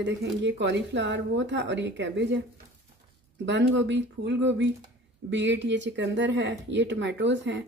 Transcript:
देखें ये कॉलीफ्लावर वो था और ये कैबेज है, बंद गोभी, फूल गोभी, बीट, ये चुकंदर है, ये टमाटोज़ हैं।